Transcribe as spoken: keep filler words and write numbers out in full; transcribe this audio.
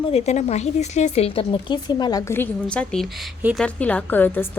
मध्ये त्यांना माही दिसली असेल तर नक्कीच हे मला घरी घेऊन जातील हे तर तिला कळत असतं.